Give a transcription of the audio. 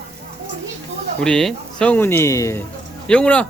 우리 성훈이, 영훈아.